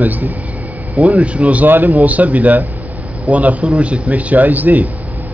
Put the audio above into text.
Onun için o zalim olsa bile ona huruc etmek caiz değil.